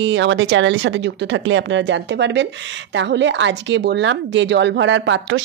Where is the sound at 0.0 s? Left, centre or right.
Right.